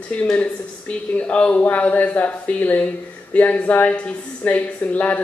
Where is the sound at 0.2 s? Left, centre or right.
Left.